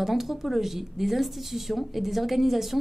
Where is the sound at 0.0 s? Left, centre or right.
Centre.